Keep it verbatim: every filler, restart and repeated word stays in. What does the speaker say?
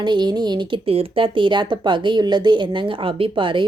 ഇനി എനിക്ക് തീർത്താ തീരാത്ത പകയുള്ളത് എന്നങ്ങ് അഭി പറയും.